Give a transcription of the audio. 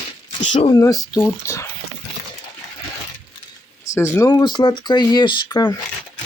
Що в нас тут? Це знову сладкоежка.